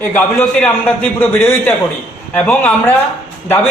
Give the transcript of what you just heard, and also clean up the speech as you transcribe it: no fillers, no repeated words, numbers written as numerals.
এই গাফিলতির আমরা তীব্র বিরোধিতা করি এবং আমরা দাবি।